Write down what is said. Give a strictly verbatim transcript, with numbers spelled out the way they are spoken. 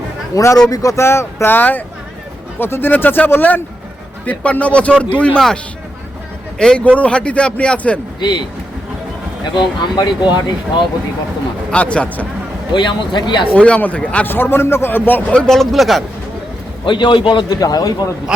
ওনার অভিজ্ঞতা প্রায় কতদিনের চাচা বললেন? তিপ্পান্ন বছর দুই মাস এই গরুর হাটিতে আপনি আছেন। জি, এবং আমবাড়ি গুয়াহাটির সভাপতি বর্তমান। আচ্ছা আচ্ছা। ওই আমল থেকেই আছে। ওই আমল থেকে। আর সর্বনিম্ন ক- ব- ওই বলদগুলো কার? ওই যে ওই বলদ দুটো হয়, ওই বলদ দুটো।